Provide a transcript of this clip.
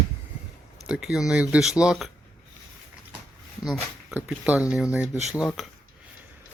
Такий у неї дишлак. Ну, капітальний у неї дишлак.